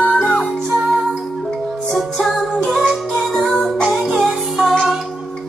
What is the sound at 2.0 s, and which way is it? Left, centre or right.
Music, centre.